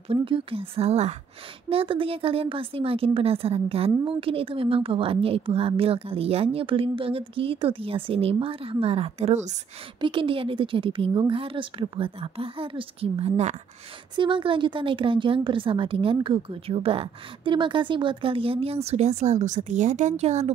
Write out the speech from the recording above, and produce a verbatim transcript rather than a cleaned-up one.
Pun juga salah. Nah, tentunya kalian pasti makin penasaran kan? Mungkin itu memang bawaannya ibu hamil kalian, nyebelin banget gitu Tias ini marah-marah terus. Bikin Dian itu jadi bingung harus berbuat apa, harus gimana. Simak kelanjutan Naik Ranjang bersama dengan Gugu Coba. Terima kasih buat kalian yang sudah selalu setia dan jangan lupa.